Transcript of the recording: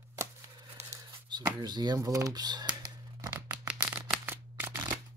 So here's the envelopes.